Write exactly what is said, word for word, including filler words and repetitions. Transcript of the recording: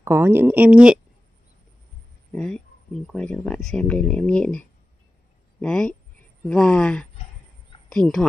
Có những em nhện. Đấy, mình quay cho các bạn xem, đây là em nhện này. Đấy, và thỉnh thoảng.